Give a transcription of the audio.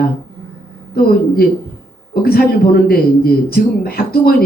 또 이제 어깨 사진을 보는데 이제 지금 막 뜨고 있는.